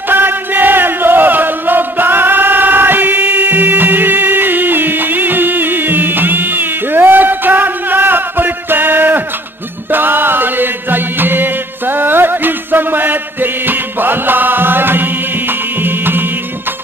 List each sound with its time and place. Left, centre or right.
0.1 s chant: right